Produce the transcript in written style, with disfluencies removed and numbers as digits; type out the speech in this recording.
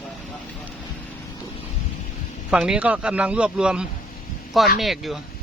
ฝั่งนี้ก็กำลังรวบรวม ก้อนเมฆอยู่